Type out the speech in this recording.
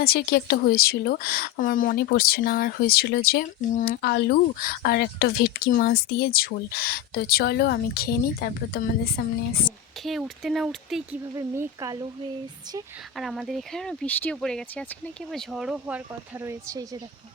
মাছের কি একটা হয়েছিল, আমার মনে পড়ছে না। আর হয়েছিল যে আলু আর একটা ভেটকি মাছ দিয়ে ঝোল। তো চলো আমি খেয়ে নিই, তারপর তোমাদের সামনে আসছি। খেয়ে উঠতে না উঠতেই কীভাবে মেঘ কালো হয়ে এসছে, আর আমাদের এখানে বৃষ্টিও পড়ে গেছে। আজকে নাকি আবার ঝড়ও হওয়ার কথা রয়েছে, এই যে দেখো।